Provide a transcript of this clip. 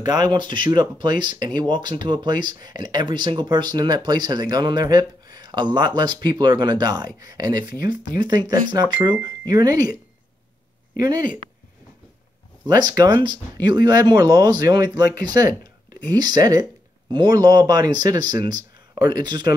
Guy wants to shoot up a place and he walks into a place and every single person in that place has a gun on their hip, a lot less people are going to die. And if you think that's not true, you're an idiot. You're an idiot. Less guns, you add more laws, the only, like you said, he said it, more law-abiding citizens, are, it's just going to